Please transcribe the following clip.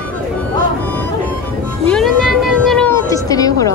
ニョロニョロニョロニョロってしてるよ、ほら。